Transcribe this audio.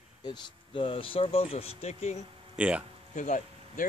It's the servos are sticking. Yeah. Because there.